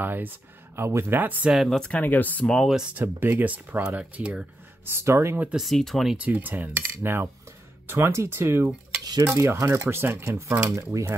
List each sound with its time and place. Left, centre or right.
0.0 s speech: right
1.5 s speech: centre
1.8 s speech: centre
2.7 s speech: centre
3.0 s speech: right
4.8 s speech: right
5.6 s speech: centre
6.1 s speech: right